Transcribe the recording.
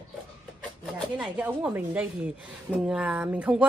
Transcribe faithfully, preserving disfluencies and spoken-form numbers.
Thì là cái này cái ống của mình đây thì mình mình không có.